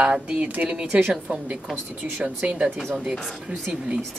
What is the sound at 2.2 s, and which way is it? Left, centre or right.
Speech, right.